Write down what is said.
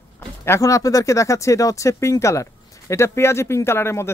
এখন আপনাদেরকে দেখাচ্ছি এটা হচ্ছে পিঙ্ক কালার, এটা পেঁয়াজি পিঙ্ক কালারের মধ্যে।